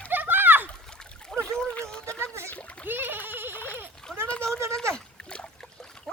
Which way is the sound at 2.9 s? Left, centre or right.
Right.